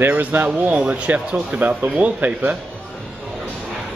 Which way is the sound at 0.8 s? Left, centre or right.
Right.